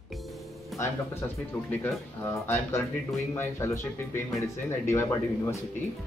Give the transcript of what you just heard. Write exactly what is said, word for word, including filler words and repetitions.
I am Doctor Sasmit Lotlikar. Uh, I am currently doing my fellowship in pain medicine at D Y Patil University.